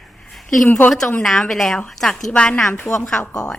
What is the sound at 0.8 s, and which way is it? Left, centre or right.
Speech, left.